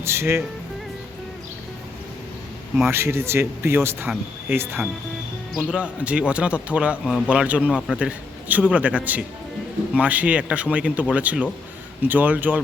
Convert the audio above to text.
হচ্ছে মাসির যে প্রিয় স্থান, এই স্থান। বন্ধুরা, যে অজানা তথ্যগুলো বলার জন্য আপনাদের ছবিগুলো দেখাচ্ছি। মাসি একটা সময় কিন্তু বলেছিল, জল জল।